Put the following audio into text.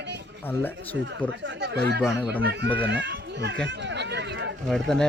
നല്ല സൂപ്പർ വൈബാണ് ഇവിടെ നിൽക്കുമ്പോൾ തന്നെ. ഓക്കെ, അവിടെ തന്നെ.